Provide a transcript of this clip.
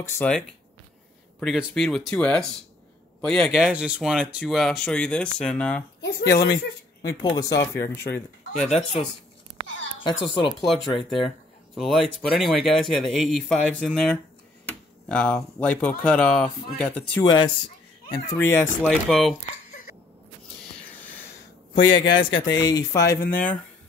Looks like pretty good speed with 2S. But yeah, guys, just wanted to show you this, and yeah, let me pull this off here. I can show you. Yeah, that's those little plugs right there for the lights. But anyway, guys, yeah, the AE5's in there. LiPo cutoff. We got the 2S and 3S LiPo. But yeah, guys, got the AE5 in there.